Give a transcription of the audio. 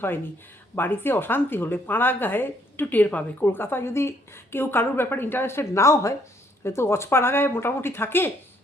হয়নি। বাড়িতে অশান্তি হলে পাড়া গায়ে একটু টের পাবে। কলকাতায় যদি কেউ কারোর ব্যাপারে ইন্টারেস্টেড নাও হয়, হয়তো অজপাড়া গায়ে মোটামুটি থাকে।